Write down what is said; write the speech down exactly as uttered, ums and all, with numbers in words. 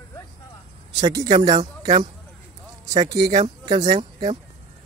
Shaki, come down. Come. Shaki, come. Come, sayang. Come.